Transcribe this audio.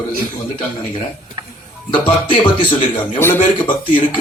இதுக்கு வந்துட்டாங்கன்னு நினைக்கிறேன். இந்த பக்தியை பத்தி சொல்லியிருக்காங்க. எவ்வளவு பேருக்கு பக்தி இருக்கு?